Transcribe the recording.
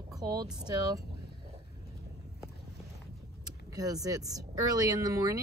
Cold still because it's early in the morning.